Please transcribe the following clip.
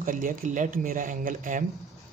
कर लिया कि लेट मेरा एंगल M।